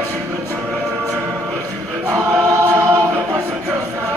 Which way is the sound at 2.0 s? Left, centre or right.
Right.